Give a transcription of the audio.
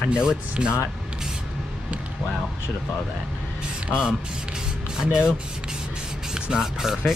I know it's not, wow, should have thought of that. I know it's not perfect.